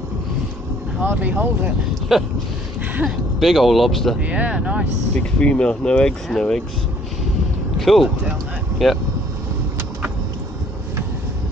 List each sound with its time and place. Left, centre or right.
1.0 s speech: right
2.1 s speech: centre
3.3 s speech: centre
4.2 s speech: right
5.1 s speech: centre
7.8 s speech: centre